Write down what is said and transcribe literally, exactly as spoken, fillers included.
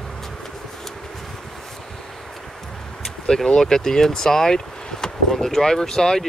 Taking a look at the inside, on the driver's side,